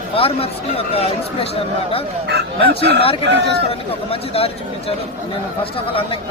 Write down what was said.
Farmers కి ఒక inspiration అన్నమాట. మంచి మార్కెటింగ్ చేసుకోవడానికి ఒక మంచి దారి చూపించారు. నేను first of all అన్నకి.